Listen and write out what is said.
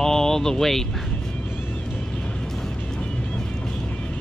All the weight.